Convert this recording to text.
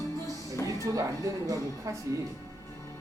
1초도 안 되는 거야, 그 컷이.